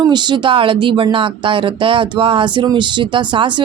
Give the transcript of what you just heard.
ಮಿಶ್ರಿತ ಹಳದಿ ಬಣ್ಣ ಆಗ್ತಾ ಇರುತ್ತೆ ಅಥವಾ ಹಸಿರು ಮಿಶ್ರಿತ ಸಾಸಿವೆ.